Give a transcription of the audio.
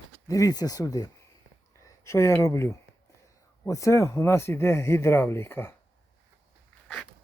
Дивіться сюди, що я роблю. Оце у нас іде гідравліка.